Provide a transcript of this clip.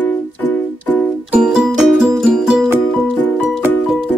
(no speech)